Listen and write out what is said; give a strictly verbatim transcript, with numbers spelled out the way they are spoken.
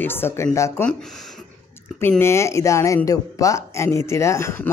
സ്വീറ്റ്സൊക്കെ ഉണ്ടാക്കും. പിന്നെ ഇതാണ് എന്റെ ഉപ്പ, അനിയത്തിയുടെ.